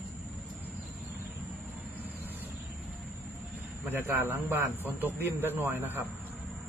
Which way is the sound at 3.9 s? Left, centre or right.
Right.